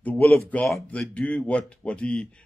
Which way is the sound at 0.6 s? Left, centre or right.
Centre.